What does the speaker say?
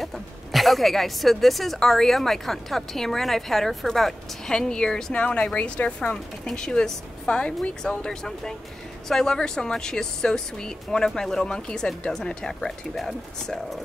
Get them. Okay guys, so this is Aria, my Cottontop tamarin. I've had her for about 10 years now, and I raised her from, I think she was 5 weeks old or something. So I love her so much. She is so sweet. One of my little monkeys that doesn't attack Rhett too bad. So.